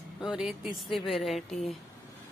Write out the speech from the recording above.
और ये तीसरी वेराइटी है।